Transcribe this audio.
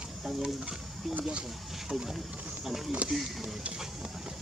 តាំងពីយកទៅបានពីពី។